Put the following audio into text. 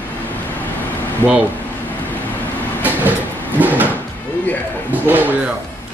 Whoa. Oh yeah. Oh yeah.